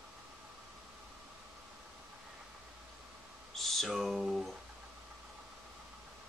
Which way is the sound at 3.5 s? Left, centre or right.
Centre.